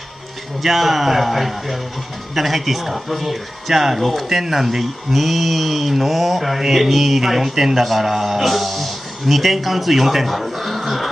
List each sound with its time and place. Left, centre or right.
0.6 s a man's voice: centre